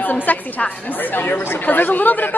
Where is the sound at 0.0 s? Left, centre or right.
Left.